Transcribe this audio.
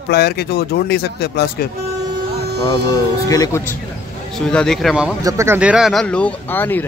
Plier के जो जोड़ नहीं सकते प्लास के, तो अब उसके लिए कुछ सुविधा देख रहे हैं मामा। जब तक अंधेरा है ना लोग आ नहीं रहे।